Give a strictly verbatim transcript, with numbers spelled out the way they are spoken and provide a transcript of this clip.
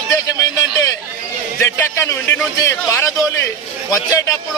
ఉద్దేశం ఏంటంటే జట్టక్కను ఇంటి నుంచి పారదోలి వచ్చేటప్పుడు.